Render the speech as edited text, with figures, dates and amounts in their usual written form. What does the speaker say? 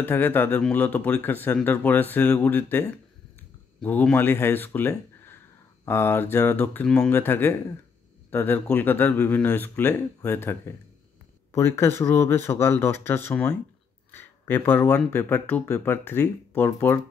থাকে তাদের মূলত পরীক্ষার সেন্টার পড়ে শিলিগুড়িতে ঘুঘুমালি হাই স্কুলে, আর যারা দক্ষিণবঙ্গে থাকে তাদের কলকাতার বিভিন্ন স্কুলে হয়ে থাকে। পরীক্ষা শুরু হবে সকাল 10টার সময়। Paper 1, paper 2, paper 3 পরপর।